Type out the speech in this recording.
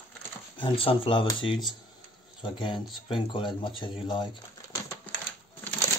And sunflower seeds. So again, sprinkle as much as you like.